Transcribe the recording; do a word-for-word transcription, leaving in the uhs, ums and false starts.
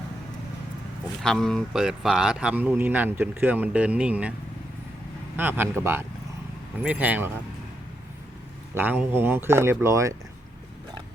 ผมทำเปิดฝาทำนู่นนี่นั่นจนเครื่องมันเดินนิ่งนะ ห้าพันกว่าบาท มันไม่แพงหรอกครับ ล้างห้องห้องเครื่องเรียบร้อย